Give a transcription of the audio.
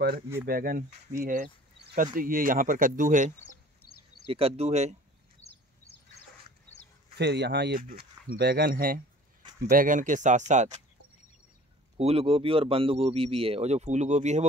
पर ये बैगन भी है, कद्दू, ये यहाँ पर कद्दू है, ये कद्दू है। फिर यहाँ ये बैगन है, बैगन के साथ साथ फूल गोभी और बंद गोभी भी है। और जो फूल गोभी है वो